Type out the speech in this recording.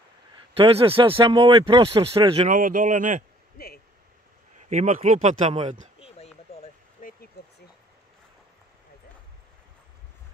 To je za sad samo ovaj prostor sređen, ovo dole ne? Ne. Ima klupa tamo jedna. Ima dole, letnjikovci. Ajde.